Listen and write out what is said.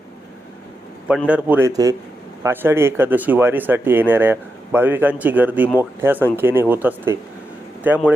पंढरपूर येथे आषाढी एकादशी वारीसाठी येणाऱ्या भाविकांची गर्दी मोठ्या संख्येने होत असते. त्यामुळे.